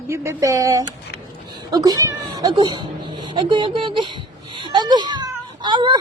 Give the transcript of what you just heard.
You, bebe. Agoy, agoy, agoy, agoy, agoy, agoy. Awa.